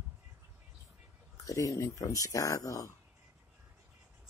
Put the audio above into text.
Good evening from Chicago.